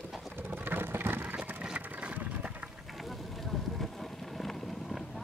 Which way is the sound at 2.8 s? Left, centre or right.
Centre.